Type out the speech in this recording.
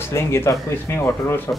लेंगे तो आपको इसमें वाटर।